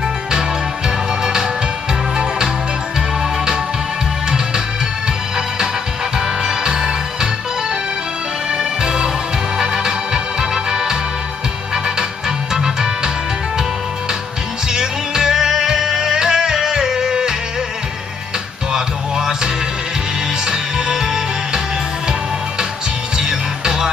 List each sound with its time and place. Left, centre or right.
0.3 s music: right
6.1 s music: centre
8.5 s music: right
14.7 s music: centre
18.7 s music: right
23.1 s music: centre